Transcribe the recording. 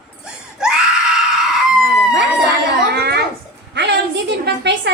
હાલો, બસ, હાલો. હાલો, દીદીને પાસે પૈસા.